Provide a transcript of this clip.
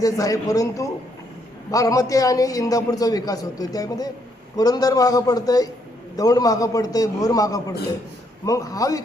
आहे, परंतु बारामती आणि इंदापूरचा विकास होतो, त्यामध्ये पुरंदर मागं पडतंय, दौंड मागं पडतंय, भोर मागं पडतंय. मग हा विकास.